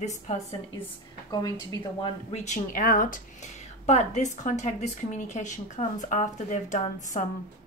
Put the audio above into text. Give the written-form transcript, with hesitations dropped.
This person is going to be the one reaching out, but this contact, this communication comes after they've done some